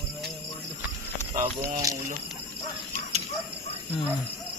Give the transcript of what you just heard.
Tago nga ang ulo.